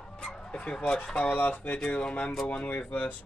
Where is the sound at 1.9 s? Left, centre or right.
Left.